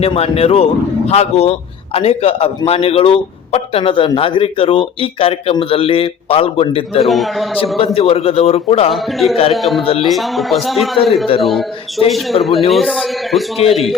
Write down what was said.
ಗಣ್ಯಮಾನ್ಯರು ಹಾಗೂ ಅನೇಕ ಅಭಿಮಾನಿಗಳು, ಪಟ್ಟಣದ ನಾಗರಿಕರು ಈ ಕಾರ್ಯಕ್ರಮದಲ್ಲಿ ಪಾಲ್ಗೊಂಡಿದ್ದರು. ಸಿಬ್ಬಂದಿ ವರ್ಗದವರು ಕೂಡ ಈ ಕಾರ್ಯಕ್ರಮದಲ್ಲಿ ಉಪಸ್ಥಿತರಿದ್ದರು. ತೇಜ್ ಪ್ರಭು ನ್ಯೂಸ್, ಹುಕ್ಕೇರಿ.